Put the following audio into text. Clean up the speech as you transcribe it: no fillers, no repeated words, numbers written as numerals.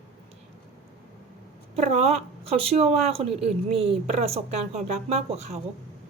เพราะเขาเชื่อว่าคนอื่นๆมีประสบการณ์ความรักมากกว่าเขา